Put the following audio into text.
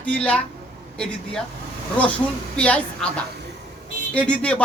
তিলা এটি দিয়া, রসুন, পেঁয়াজ, আদা এটি দিয়ে।